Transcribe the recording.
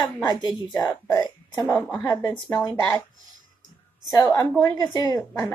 Them I did use up, but some of them have been smelling bad. So I'm going to go through my